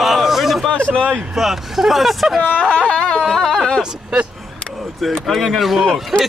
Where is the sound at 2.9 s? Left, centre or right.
Left.